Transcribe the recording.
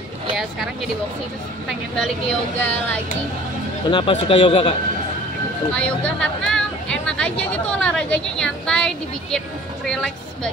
Ya sekarang jadi boxing, terus pengen balik ke yoga lagi. Kenapa suka yoga, Kak? Suka yoga karena enak aja gitu olahraganya, nyantai, dibikin relax.